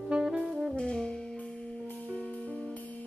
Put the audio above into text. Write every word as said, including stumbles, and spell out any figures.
(no speech)